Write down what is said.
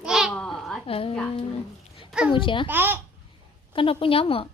Koj mus tsev, koj nrog Pub nyob mus.